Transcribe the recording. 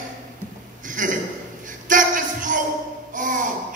That is how.